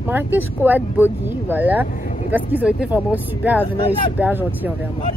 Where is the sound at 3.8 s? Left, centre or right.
Centre.